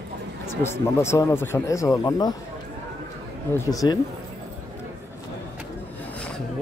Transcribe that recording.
Das müsste Manta sein, also kein S, aber Manta. Habe ich gesehen. So.